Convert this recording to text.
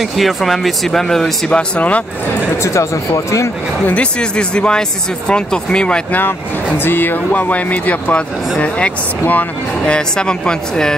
Here from MWC Barcelona 2014, and this device is in front of me right now, the Huawei MediaPad X1 7.